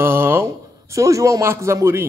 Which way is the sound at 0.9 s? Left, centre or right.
Right.